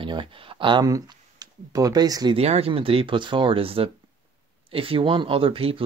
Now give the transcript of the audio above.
Anyway, but basically the argument that he puts forward is that if you want other people